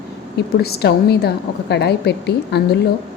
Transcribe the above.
ఇప్పుడు స్టవ్ మీద ఒక కడాయి పెట్టి అందులో